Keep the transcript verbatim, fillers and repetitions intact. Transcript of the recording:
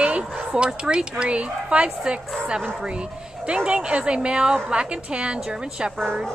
four three three, five six seven three. Ding Ding is a male black and tan German Shepherd.